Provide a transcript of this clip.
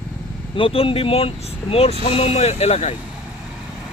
নতুনডি মোড় সংলগ্ন এলাকায়।